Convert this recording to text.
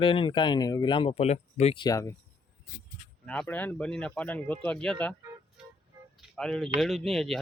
નહીં, કાંઈ નહીં, લાંબા પલે ભૂખી આવે. અને આપણે હે ને બનીના પાડાને ગોતવા ગયા હતા, પાડેલું જડ્યું જ નહીં હજી.